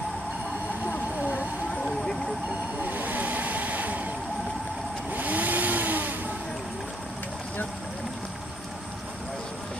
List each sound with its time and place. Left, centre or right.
1.8 s vehicle: centre
2.8 s vehicle: right
5.1 s vehicle: right